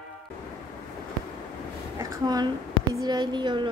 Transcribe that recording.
এখন ইসরায়েলি।